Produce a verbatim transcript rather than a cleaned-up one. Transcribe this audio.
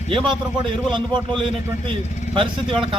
ఏమాత్రం కూడా ఎరువులు అందుబాటులో లేనటువంటి పరిస్థితి వాళ్ళ.